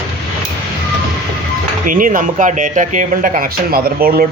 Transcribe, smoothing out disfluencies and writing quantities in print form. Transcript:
ഇനി നമുക്ക് ആ ഡേറ്റ കേബിളിന്റെ കണക്ഷൻ മദർ ബോർഡിലോട്ട്.